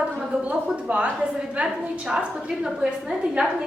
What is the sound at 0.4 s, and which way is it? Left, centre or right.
Speech, right.